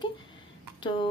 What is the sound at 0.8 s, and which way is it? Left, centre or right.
Speech, centre.